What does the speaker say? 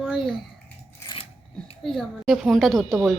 ফোনটা ধরতে বলবে।